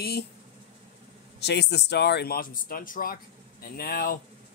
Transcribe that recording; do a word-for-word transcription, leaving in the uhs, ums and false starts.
Chase the Star in Monster Stunt Truck, and now